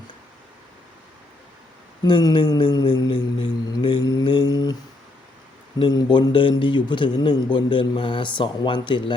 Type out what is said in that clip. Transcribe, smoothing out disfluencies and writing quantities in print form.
1 1 1 1 1 1 1 1 1บนเดินดีอยู่พูดถึง1บนเดินมา2วันติดแล้ว